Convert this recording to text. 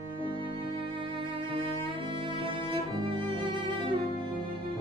(no speech)